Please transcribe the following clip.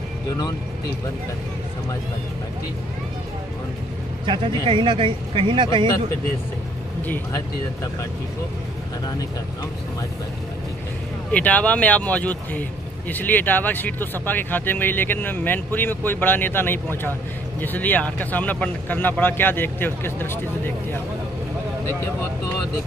चुनौती बनकर समाजवादी पार्टी। चाचा जी, कहीं ना कहीं उत्तर प्रदेश से जी भारतीय जनता पार्टी को हराने का काम समाजवादी पार्टी करेगी। इटावा में आप मौजूद थे, इसलिए इटावा की सीट तो सपा के खाते में गई, लेकिन मैनपुरी में कोई बड़ा नेता नहीं पहुंचा, जिसलिए हार का सामना करना पड़ा। क्या देखते हो, किस दृष्टि से देखते हैं आप? देखिए, वो तो।